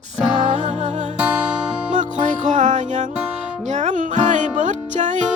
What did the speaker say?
ษา มาไขว่คว้าหยังยามอ้ายเบิดใจ